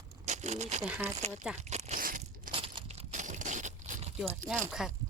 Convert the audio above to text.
นี่ไปหาตัวจ้ะ จวดงามคัก